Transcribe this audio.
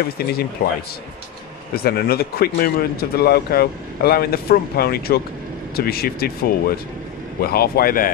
Everything is in place. There's then another quick movement of the loco, allowing the front pony truck to be shifted forward. We're halfway there.